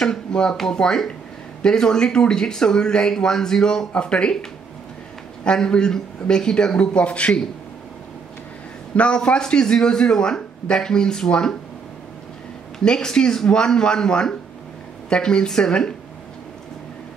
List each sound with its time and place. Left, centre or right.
0.0 s a sound: centre
0.6 s speech: centre
8.9 s speech: left
12.7 s speech: centre